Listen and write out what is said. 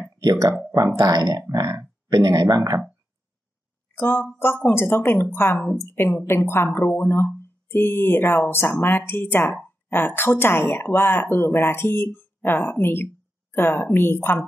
เกี่ยวกับความตายเนี่ยมาเป็นยังไงบ้างครับ ก็คงจะต้องเป็นความรู้เนาะที่เราสามารถที่จะ เข้าใจอะว่าเวลาที่ มีความ